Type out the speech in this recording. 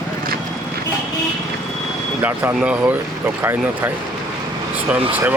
દાતા ન હોય તો કાંઈ ન થાય. સ્વયં સેવા.